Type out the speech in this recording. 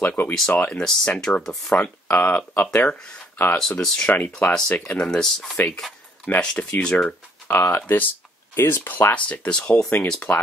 Like what we saw in the center of the front up there. So this shiny plastic and then this fake mesh diffuser. This is plastic. This whole thing is plastic.